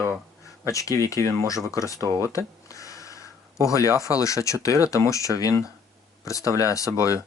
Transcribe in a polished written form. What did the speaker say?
Очків, які він може використовувати. У Голіафа лише 4, тому що він представляє собою.